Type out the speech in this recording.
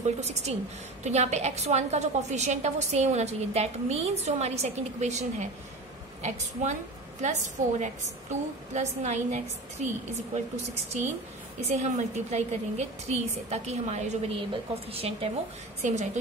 Equal to 16। तो यहाँ पे x1 का जो कोफिशिएंट है वो सेम होना चाहिए। That means जो हमारी सेकंड इक्वेशन है x1 plus 4x2 plus 9x3 is equal to 16, इसे हम मल्टीप्लाई करेंगे 3 से ताकि हमारे जो वेरिएबल कोफिशिएंट है वो सेम हो जाए। तो।